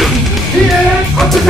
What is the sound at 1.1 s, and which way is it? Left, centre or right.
Music, centre.